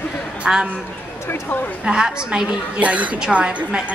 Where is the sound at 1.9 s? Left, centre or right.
Centre.